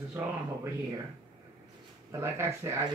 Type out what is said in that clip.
His arm over here. But like I said, I